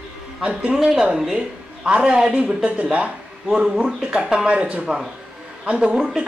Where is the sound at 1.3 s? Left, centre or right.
Right.